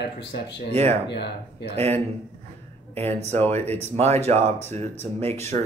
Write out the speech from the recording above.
Perception. Yeah. And so it's my job to make sure.